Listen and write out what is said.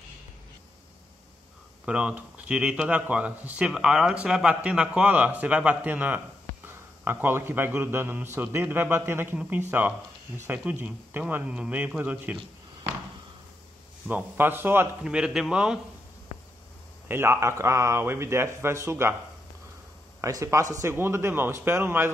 Pronto, tirei toda a cola. A hora que você vai bater na cola, ó, você vai bater na a cola que vai grudando no seu dedo e vai batendo aqui no pincel, ó. Ele sai tudinho. Tem uma ali no meio, depois eu tiro. Bom, passou a primeira demão, o MDF vai sugar. Aí você passa a segunda demão, espera mais